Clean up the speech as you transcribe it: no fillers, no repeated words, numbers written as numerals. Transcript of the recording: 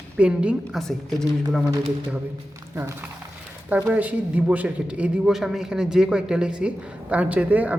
Pending আছে, এই জিনিসগুলো আমাদের দেখতে হবে। আচ্ছা, তারপরে আসি দিবসের ক্ষেত্রে। এই দিবস আমি এখানে যে কয়েকটা লিখছি তার চাইতে।